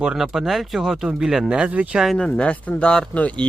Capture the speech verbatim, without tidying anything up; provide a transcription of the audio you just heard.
Приборна панель цього автомобіля незвичайна, нестандартна і